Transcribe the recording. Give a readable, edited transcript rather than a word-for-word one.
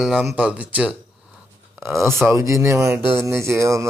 എല്ലാം പതിച്ച് സൗജന്യമായിട്ട് തന്നെ ചെയ്യാവുന്ന.